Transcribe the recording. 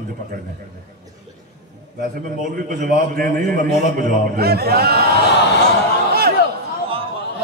मुझे पकड़ लें। वैसे मैं मौलवी को जवाब दे नहीं हूँ, मैं मौला को जवाब दे।